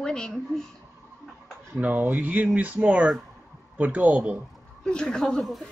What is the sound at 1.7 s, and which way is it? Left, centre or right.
Speech, right.